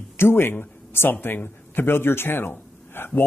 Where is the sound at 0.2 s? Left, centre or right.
Left.